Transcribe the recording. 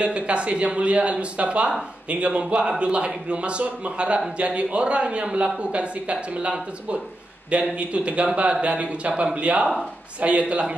Kekasih yang mulia Al-Mustafa hingga membuat Abdullah ibnu Mas'ud mengharap menjadi orang yang melakukan sikap cemerlang tersebut. Dan itu tergambar dari ucapan beliau, saya telah